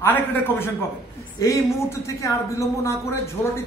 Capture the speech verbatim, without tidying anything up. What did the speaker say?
আরেক রেটের কমিশন পাবেন। এই মুহূর্ত থেকে আর বিলম্ব না করে ঝোলাটি।